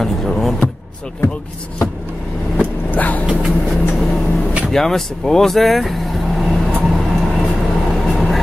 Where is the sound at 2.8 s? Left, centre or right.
Left.